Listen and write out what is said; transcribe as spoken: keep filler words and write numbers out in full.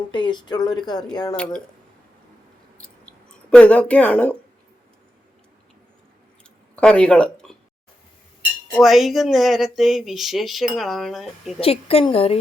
ടേസ്റ്റുള്ളൊരു കറിയാണത്. അപ്പോൾ ഇതൊക്കെയാണ് കറികൾ. വൈകുന്നേരത്തെ വിശേഷങ്ങളാണ് ഇത്. ചിക്കൻ കറി.